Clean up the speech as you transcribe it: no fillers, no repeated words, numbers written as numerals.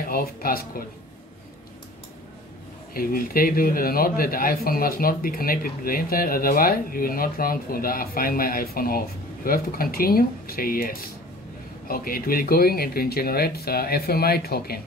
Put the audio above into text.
Off passcode. It will tell you the note that the iPhone must not be connected to the internet, otherwise you will not run for the Find My iPhone off. You have to continue, say yes. Okay, it will go in and generate the FMI token.